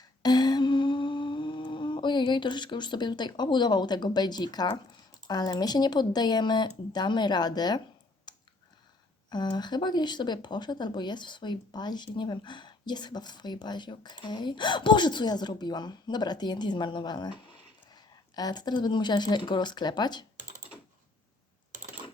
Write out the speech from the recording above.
Ojojoj, troszeczkę już sobie tutaj obudował tego bedzika, ale my się nie poddajemy, damy radę. Chyba gdzieś sobie poszedł albo jest w swojej bazie, nie wiem. Jest chyba w swojej bazie, okej. Boże, co ja zrobiłam? Dobra, TNT zmarnowane. To teraz będę musiała się go rozklepać.